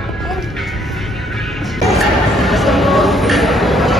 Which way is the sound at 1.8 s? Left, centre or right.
Centre.